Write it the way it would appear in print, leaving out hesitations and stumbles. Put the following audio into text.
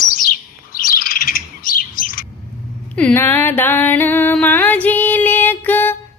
नादाण माझी लेक.